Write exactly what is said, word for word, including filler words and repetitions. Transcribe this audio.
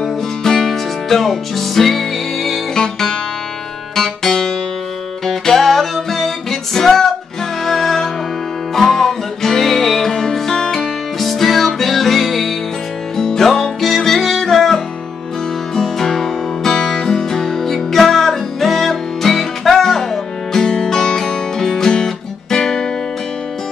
Says, don't you see? Gotta make it somehow on the dreams you still believe. Don't give it up. You got an empty cup.